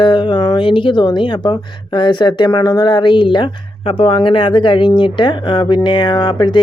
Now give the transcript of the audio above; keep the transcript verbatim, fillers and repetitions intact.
എനിക്ക് തോന്നി. അപ്പോൾ സത്യമാണോയെന്നുള്ളത് അറിയില്ല. അപ്പോൾ അങ്ങനെ അത് കഴിഞ്ഞിട്ട് പിന്നെ അപ്പോഴത്തേക്ക്.